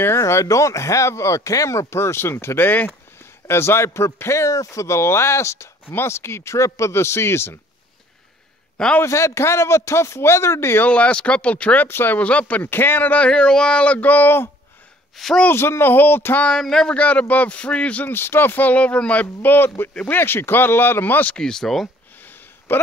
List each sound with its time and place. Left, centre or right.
0.2 s speech: left
9.0 s speech: left
10.8 s speech: centre
11.9 s speech: left
12.2 s speech: centre
15.1 s speech: centre
15.4 s speech: left
16.4 s speech: centre
17.0 s speech: left
18.1 s speech: left
19.2 s speech: left
21.4 s speech: centre
22.2 s a sound: left